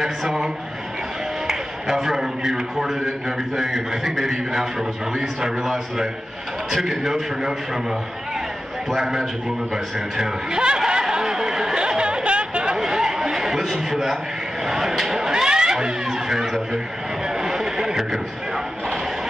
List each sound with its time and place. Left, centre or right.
0.0 s a man's voice: centre
1.5 s a man's voice: centre
10.9 s chatter: centre
12.7 s chatter: centre
13.7 s a man's voice: centre
16.7 s a sound: centre